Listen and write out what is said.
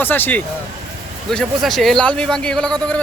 85, 285। এই লালমি বাঙ্গি এগুলো কত করে?